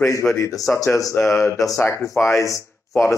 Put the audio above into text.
Praiseworthy, such as the sacrifice for the